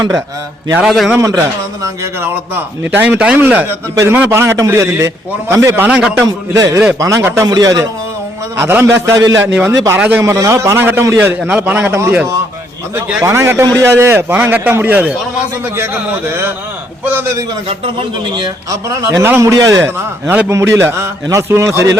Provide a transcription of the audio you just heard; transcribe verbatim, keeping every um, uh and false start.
பண்ற. நீ அராஜகம் தான் பண்ற. வந்து நான் கேக்குறேன், அவ்வளவுதான். நீ டைம் டைம் இல்ல. இப்ப இது மாதிரி பணம் கட்ட முடியாது தம்பி. தம்பி, பணம் கட்ட மு- இது இது பணம் கட்ட முடியாது. அதெல்லாம் பேச தேவையில்லை. நீ வந்து இப்ப அராஜகம் பண்றதுனால பணம் கட்ட முடியாது. என்னால பணம் கட்ட முடியாது. வந்து கேட்க பணம் கட்ட முடியாது. பணம் கட்ட முடியாது. போன மாசம் வந்து கேட்கும் போது முப்பதாம் தேதிக்கு நான் கட்டுறமான்னு சொன்னீங்க. அப்புறம் என்னால முடியாது. என்னால இப்ப முடியல. என்னால சூழ்நிலை சரியில்லை.